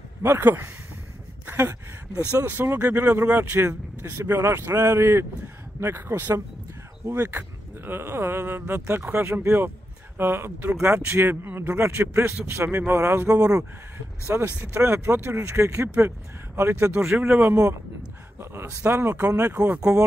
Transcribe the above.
Marko, do sada su uloge bile drugačije. Ti si bio naš trener i nekako sam uvek, da tako kažem, bio drugačiji pristup sam imao razgovoru. Sada si ti trener protivničke ekipe, ali te doživljavamo stalno kao nekoga ko voli.